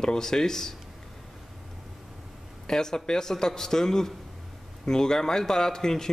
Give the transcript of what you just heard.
Para vocês. Essa peça está custando, no lugar mais barato que a gente